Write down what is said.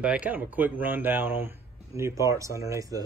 Back, kind of a quick rundown on new parts underneath the